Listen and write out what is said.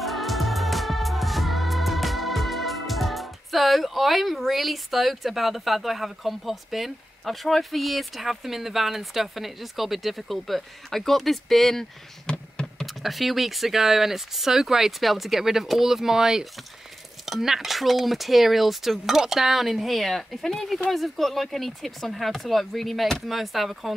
So I'm really stoked about the fact that I have a compost bin. I've tried for years to have them in the van and stuff, and it just got a bit difficult, but I got this bin a few weeks ago and it's so great to be able to get rid of all of my natural materials to rot down in here. If any of you guys have got like any tips on how to like really make the most out of a